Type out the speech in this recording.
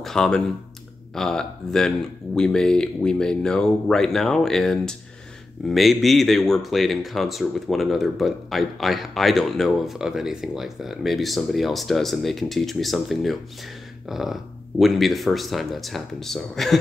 Common than we may know right now, and maybe they were played in concert with one another, but I don't know of anything like that. Maybe somebody else does, and they can teach me something new. Wouldn't be the first time that's happened, so.